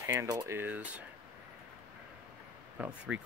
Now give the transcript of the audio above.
Handle is about 3.